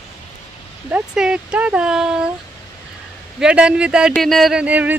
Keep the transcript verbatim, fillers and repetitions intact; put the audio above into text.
That's it. Tada! We are done with our dinner and everything.